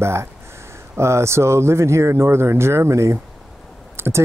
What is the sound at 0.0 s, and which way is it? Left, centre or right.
Speech, right.